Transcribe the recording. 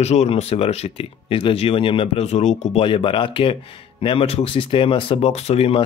Žurno se vršiti, izgrađivanjem na brzu ruku bolje barake, nemačkog sistema sa boksovima.